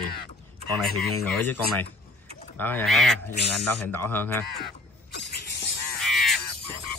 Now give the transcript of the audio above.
Con này thì ngang ngửa với con này. Đó nha ha, nhưng anh đó thì đỏ hơn ha.